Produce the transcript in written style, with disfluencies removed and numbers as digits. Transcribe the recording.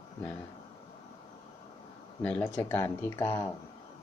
นะ ในรัชกาลที่ 9